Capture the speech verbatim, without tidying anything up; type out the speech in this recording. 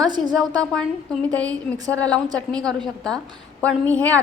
न शिजवता पण तुम्ही ते मिक्सरला लावून चटणी करू शकता, पण मी हे.